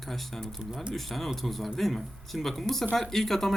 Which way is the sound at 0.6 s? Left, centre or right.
Centre.